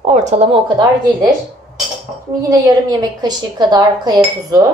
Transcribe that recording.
Ortalama o kadar gelir. Şimdi yine yarım yemek kaşığı kadar kaya tuzu.